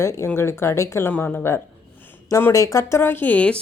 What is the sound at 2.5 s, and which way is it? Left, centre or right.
Speech, left.